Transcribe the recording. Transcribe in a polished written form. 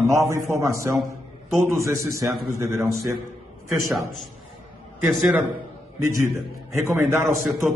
Nova informação, todos esses centros deverão ser fechados. Terceira medida, recomendar ao setor